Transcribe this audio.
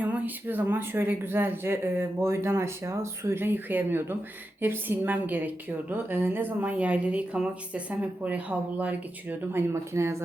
Ama hiçbir zaman şöyle güzelce boydan aşağı suyla yıkayamıyordum. Hep silmem gerekiyordu. Ne zaman yerleri yıkamak istesem hep oraya havlular geçiriyordum. Hani makineye.